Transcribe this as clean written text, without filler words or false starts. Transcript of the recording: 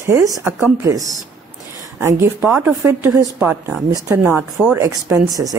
His accomplice, and give part of it to his partner, Mr. Nath, for expenses.